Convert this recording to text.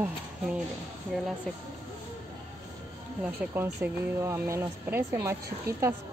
Miren, yo las he conseguido a menos precio, más chiquitas.